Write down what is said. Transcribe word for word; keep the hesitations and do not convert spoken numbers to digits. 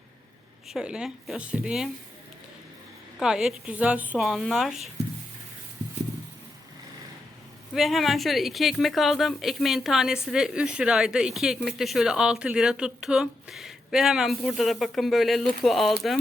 Şöyle göstereyim. Gayet güzel soğanlar. Ve hemen şöyle iki ekmek aldım. Ekmeğin tanesi de üç liraydı. İki ekmek de şöyle altı lira tuttu. Ve hemen burada da bakın böyle lupu aldım.